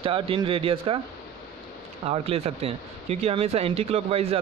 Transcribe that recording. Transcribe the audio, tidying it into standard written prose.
Start in radius का arc ले सकते हैं, क्योंकि हमेशा एंटी क्लॉकवाइज।